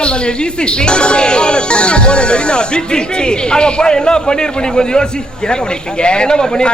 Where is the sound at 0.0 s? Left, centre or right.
Left.